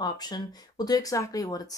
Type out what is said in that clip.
Option will do exactly what it